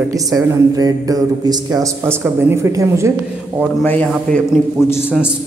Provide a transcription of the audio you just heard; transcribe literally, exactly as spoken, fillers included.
Thirty seven hundred rupees के आसपास का बेनिफिट है मुझे और मैं यहाँ पे अपनी पोजीशंस।